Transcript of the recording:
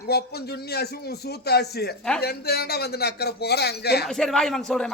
உங்க அப்பன் சுண்ணியாசி, உன் சூத்தாசி, எந்த ஏன்டா வந்து நக்கற போற அங்க? சரி வாய் வாங்க சொல்றேன்.